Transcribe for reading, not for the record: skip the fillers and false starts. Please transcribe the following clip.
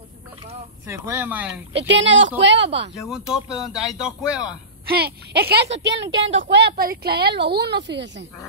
Se fue, mae. Tiene dos cuevas, va. Llegó un tope donde hay dos cuevas. Es que eso tienen dos cuevas para distraerlo a uno, fíjese.